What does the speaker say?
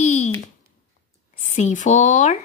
C for.